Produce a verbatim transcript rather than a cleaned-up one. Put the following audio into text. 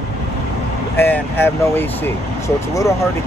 and have no A C. So it's a little hard to